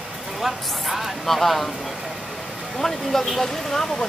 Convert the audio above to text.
Keluar makan. Makan. Cuman ditinggal-tinggal gini kenapa, Bon?